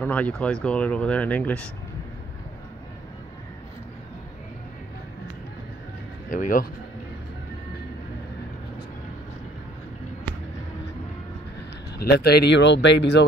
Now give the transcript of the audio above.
Don't know how you guys call it over there in English. Here we go. Left the 80-year-old babies over.